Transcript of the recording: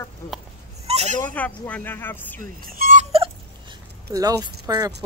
I don't have one, I have three. Love purple.